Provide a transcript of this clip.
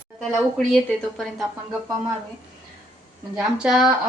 त्याला उकळी येते तोपर्यंत आपण गप्पा मारूया. म्हणजे आमच्या.